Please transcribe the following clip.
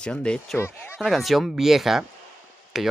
De hecho, es una canción vieja que yo